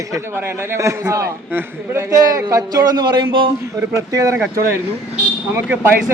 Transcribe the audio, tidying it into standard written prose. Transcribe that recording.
ഇവിടുത്തെ കച്ചവടം എന്ന് പറയുമ്പോൾ ഒരു പ്രത്യേകതരം കച്ചവടമായിരുന്നു. നമുക്ക് പൈസ.